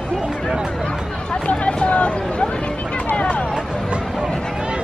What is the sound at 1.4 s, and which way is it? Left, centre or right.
Speech, left.